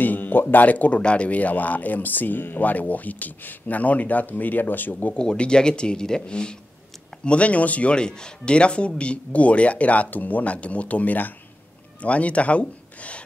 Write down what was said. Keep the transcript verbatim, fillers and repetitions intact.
Kwa- ndarĩ kũndũ ndarĩ wĩra wa M C, warĩ wa ũhiki, na no nĩ ndatumĩire andũ acio nguo, koguo ndingĩagĩtĩrire. Mũthenya ũcio rĩ, ngĩra bundi nguo ũrĩa ĩratumwo na ngĩmũtũmĩra. Wanyita hau.